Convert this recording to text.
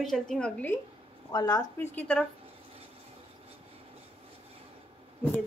चलती हूँ अगली और लास्ट पीस की तरफ। ये।